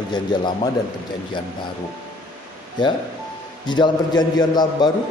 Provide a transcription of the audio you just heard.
Perjanjian Lama dan Perjanjian Baru. Ya, di dalam Perjanjian Baru.